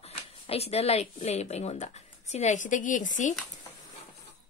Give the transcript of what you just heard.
ꯑꯩ ꯁꯤꯗ ꯂꯥꯏꯔꯤꯛ ꯂꯩꯌꯦꯕ ꯑꯩꯉꯣꯟꯗ, ꯁꯤ ꯂꯥꯏꯔꯤꯛꯁꯤꯗꯒꯤ ꯌꯦꯡꯁꯤ꯫